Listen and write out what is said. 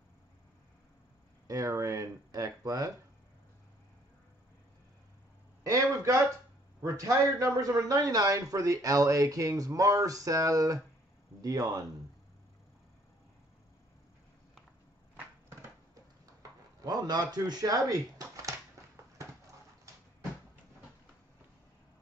Aaron Ekblad. And we've got retired numbers number 99 for the LA Kings, Marcel Dionne. Well, not too shabby.